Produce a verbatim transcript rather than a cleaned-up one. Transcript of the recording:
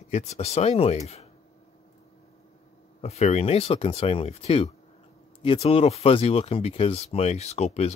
It's a sine wave. A very nice looking sine wave too. It's a little fuzzy looking because my scope is